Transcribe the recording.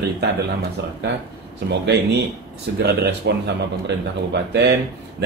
Adalah masyarakat. Semoga ini segera direspon sama pemerintah kabupaten.